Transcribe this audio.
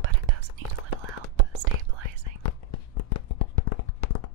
But it does need a little help stabilizing.